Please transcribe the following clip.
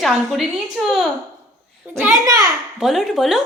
চান করে নিয়েছো? না। বলো একটু, বলো।